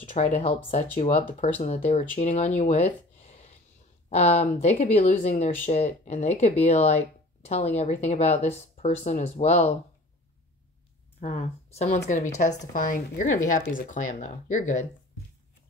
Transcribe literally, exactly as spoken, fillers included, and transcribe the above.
To try to help set you up, the person that they were cheating on you with, um, they could be losing their shit, and they could be like telling everything about this person as well. Uh, someone's gonna be testifying. You're gonna be happy as a clam, though. You're good.